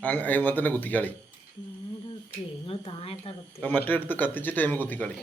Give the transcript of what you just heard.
അയിമ തന്നെ കുത്തിക്കാളി. നിങ്ങൾ താഴത്താ കുത്തി. മറ്റേ അടുത്ത് കത്തിച്ചിട്ട് അയിമ കുത്തിക്കാളി.